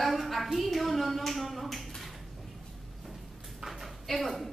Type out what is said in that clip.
Aquí no, no, no, no, no. Hemos dicho.